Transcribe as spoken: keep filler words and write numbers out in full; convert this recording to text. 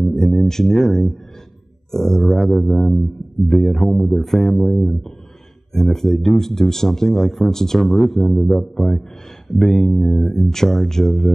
In engineering, uh, rather than be at home with their family. And, and if they do do something, like for instance, Irma Ruth ended up by being uh, in charge of